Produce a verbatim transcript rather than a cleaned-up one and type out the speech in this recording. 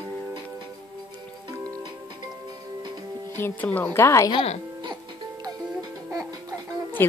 Handsome little guy, huh?